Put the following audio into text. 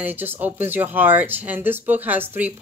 And it just opens your heart. And this book has three